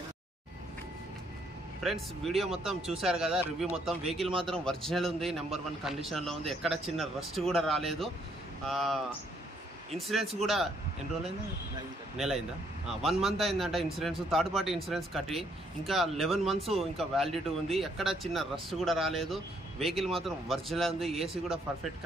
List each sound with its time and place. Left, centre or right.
1.8 s a man's voice: centre
12.8 s a man's voice: centre